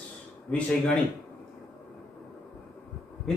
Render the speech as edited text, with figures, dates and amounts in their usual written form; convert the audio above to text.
વિષય ગણિત.